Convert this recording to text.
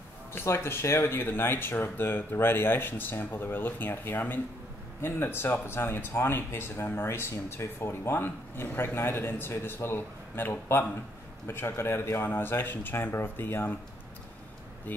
I'd just like to share with you the nature of the radiation sample that we're looking at here. I mean, in itself, it's only a tiny piece of americium-241 impregnated into this little metal button, which I got out of the ionization chamber of the